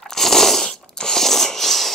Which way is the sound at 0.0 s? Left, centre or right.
Centre.